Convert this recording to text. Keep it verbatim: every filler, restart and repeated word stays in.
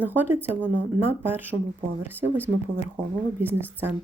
Знаходиться воно на першому поверсі восьмиповерхового бізнес-центру.